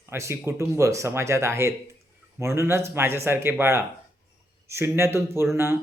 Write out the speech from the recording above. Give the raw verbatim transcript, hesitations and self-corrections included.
अशी कुटुंब समाजात आहेत. म्हणूनच माझ्यासारखे बाळा शून्यातून पूर्ण.